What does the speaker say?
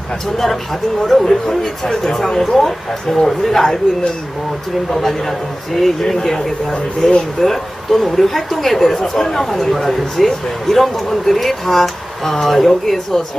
전달을 받은 거를 우리 커뮤니티를 대상으로 뭐 우리가 알고 있는 뭐 드림 법안이라든지 이민개혁에 대한 내용들 또는 우리 활동에 대해서 설명하는 거라든지 이런 부분들이 다 여기에서.